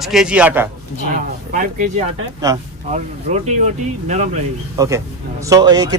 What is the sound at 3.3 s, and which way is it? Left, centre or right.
A man's voice, centre.